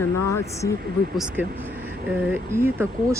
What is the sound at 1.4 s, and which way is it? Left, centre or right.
Speech, centre.